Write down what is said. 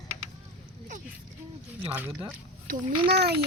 তুমি না।